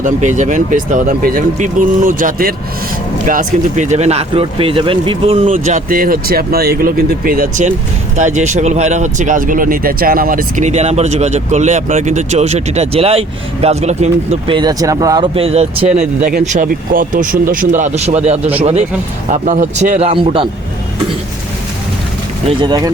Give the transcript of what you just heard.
বাদাম পেয়ে যাবেন, পেস্তা বাদাম পেয়ে যাবেন, বিভিন্ন জাতের গাছ কিন্তু পেয়ে যাবেন, আখরোট পেয়ে যাবেন, বিভিন্ন জাতের হচ্ছে আপনারা এগুলো কিন্তু পেয়ে যাচ্ছেন। তাই যে সকল ভাইরা হচ্ছে গাছগুলো নিতে চান, আমার স্ক্রিনে দেওয়া নাম্বারে যোগাযোগ করলে আপনারা কিন্তু 64টা জেলায় গাছগুলো কিন্তু পেয়ে যাচ্ছেন। আপনারা আরও পেয়ে যাচ্ছেন, এই দেখেন সবই কত সুন্দর সুন্দর আদর্শবাদী আপনার হচ্ছে রামবুটান। এই যে দেখেন।